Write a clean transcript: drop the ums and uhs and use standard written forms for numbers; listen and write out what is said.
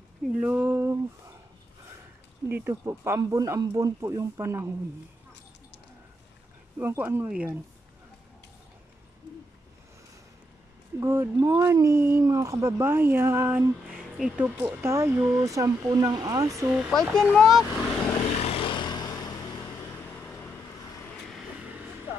Hello. Dito po, paambon-ambon po yung panahon. Ewan ko ano yan. Good morning mga kababayan. Ito po tayo, sampu ng aso. Paitin mo!